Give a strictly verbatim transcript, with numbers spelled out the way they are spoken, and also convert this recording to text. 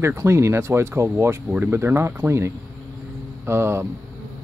They're cleaning, that's why it's called washboarding, but they're not cleaning. Um,